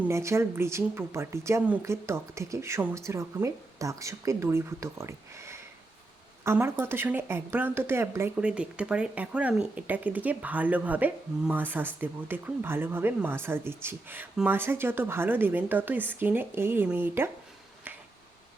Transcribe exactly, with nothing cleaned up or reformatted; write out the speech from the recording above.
Natural bleaching property, যা মুখের ত্বক থেকে সমস্ত রকমের দাগছোপকে দূরীভূত করে। আমার কথা শুনে একবার অন্তত অ্যাপ্লাই করে দেখতে পারেন। এখন আমি এটাকে দিকে ভালোভাবে মাসাজ দেবো। দেখুন, ভালোভাবে মাসাজ দিচ্ছি। মাসাজ যত ভালো দেবেন তত স্কিনে এই রেমেডিটা।